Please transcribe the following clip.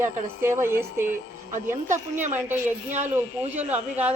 అక్కడ సేవ చేస్తే అది ఎంత పుణ్యం అంటే యజ్ఞాలు పూజలు అవి కాదు.